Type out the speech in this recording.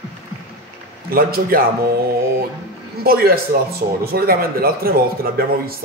La giochiamo un po' diversa dal solito. Solitamente le altre volte l'abbiamo vista.